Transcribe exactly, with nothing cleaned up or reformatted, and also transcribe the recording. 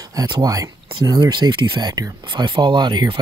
That's why. It's another safety factor. If I fall out of here, if